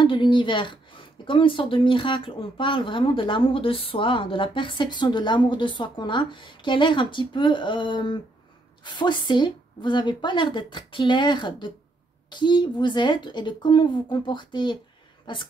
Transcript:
De l'univers. C'est comme une sorte de miracle. On parle vraiment de l'amour de soi, hein, de la perception de l'amour de soi qu'on a, qui a l'air un petit peu faussé. Vous n'avez pas l'air d'être clair de qui vous êtes et de comment vous vous comportez. Parce